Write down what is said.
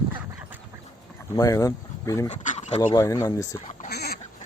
Maya'nın, benim Alabay'ın annesi.